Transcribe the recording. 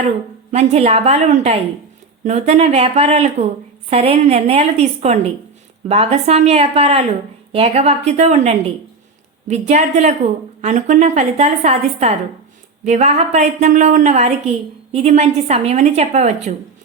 మంచి లాభాలు ఉంటాయి. నూతన వ్యాపారాలకు సరైన నిర్ణయాలు తీసుకోండి. భాగస్వామ్య వ్యాపారాలు ఏకవాక్యతో ఉండండి. విద్యార్థులకు అనుకున్న ఫలితాలు సాధిస్తారు. వివాహ ప్రయత్నంలో ఉన్న వారికి ఇది మంచి సమయమని చెప్పవచ్చు.